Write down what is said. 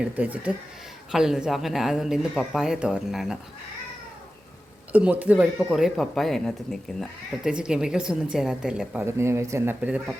എടുത്ത് വെച്ചിട്ട് കളയുന്നത് വെച്ചാൽ അങ്ങനെ. അതുകൊണ്ട് ഇന്ന് പപ്പായ തോരനാണ്. അത് മൊത്തത്തിൽ വഴിപ്പോൾ കുറേ പപ്പായ അതിനകത്ത് നിൽക്കുന്നത്. പ്രത്യേകിച്ച് കെമിക്കൽസ് ഒന്നും ചേരാത്തതല്ലേ. അപ്പോൾ അതുകൊണ്ട് ഞാൻ വിചാരിച്ചു എന്നാൽ പിന്നെ ഇത്.